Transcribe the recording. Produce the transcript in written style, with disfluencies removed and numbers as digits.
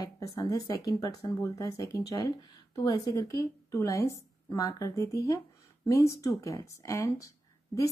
पसंद है, second person बोलता है, सेकंड चाइल्ड, तो वो ऐसे करके 2 लाइंस मार्क कर देती है, means 2 cats. And this.